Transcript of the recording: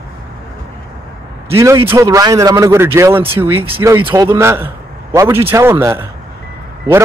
Do you know you told Ryan that I'm gonna go to jail in 2 weeks? You know you told him that? Why would you tell him that? What